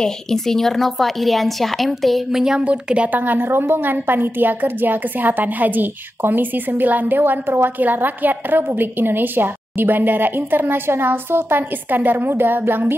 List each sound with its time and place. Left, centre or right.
0.0 s a woman's voice: centre
2.6 s a woman's voice: right
3.2 s a woman's voice: right